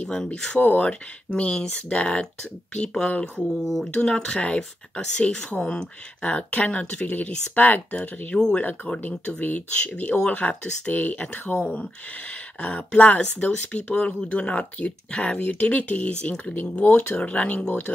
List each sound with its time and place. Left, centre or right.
0.0 s speech: centre
0.5 s speech: left
3.6 s speech: centre
3.9 s speech: centre
17.2 s speech: left
17.6 s speech: left